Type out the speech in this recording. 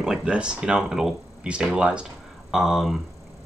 Like this, you know, it'll be stabilized.